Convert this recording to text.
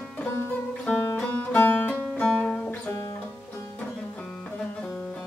(no speech)